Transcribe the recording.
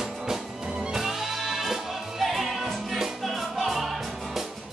I was there, street the boy.